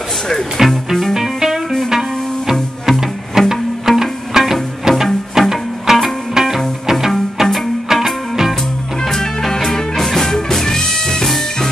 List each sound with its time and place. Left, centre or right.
0.6 s music: centre
9.0 s music: centre